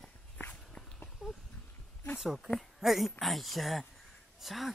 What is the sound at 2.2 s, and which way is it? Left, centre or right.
Speech, centre.